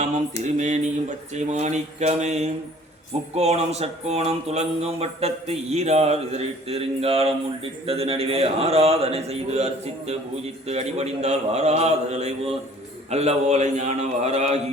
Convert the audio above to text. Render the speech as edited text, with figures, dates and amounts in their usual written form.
திருமேனியும் பச்சை மாணிக்கமே. முக்கோணம் சட்கோணம் துலங்கும் வட்டத்து ஈரார் இதறிட்டு ரிங்காரம் உள்ளிட்டது நடுவே ஆராதனை செய்து அர்ச்சித்து பூஜித்து அடிபணிந்தால் வாராதலை அல்ல ஓலை ஞான வாராகி.